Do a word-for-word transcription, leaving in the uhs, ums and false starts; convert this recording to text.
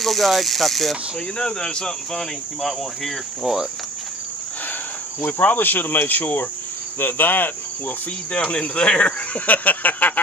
Go guide, cut this. Well, you know, though, something funny you might want to hear. What? We probably should have made sure that that will feed down into there.